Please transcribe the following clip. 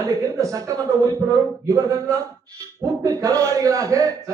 அன்றைக்கு இருந்த சட்டமன்ற உறுப்பினரும் இவர்களெல்லாம் கூட்டு களவாளிகளாக.